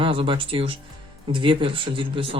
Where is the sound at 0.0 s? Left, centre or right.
Right.